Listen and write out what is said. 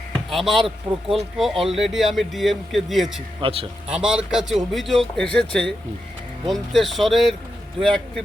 আমার প্রকল্প অলরেডি আমি ডিএমকে দিয়েছি। আচ্ছা। আমার কাছে অভিযোগ এসেছে মন্তেশ্বরের দু একটি